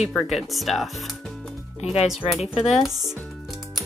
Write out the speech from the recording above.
Super good stuff. Are you guys ready for this?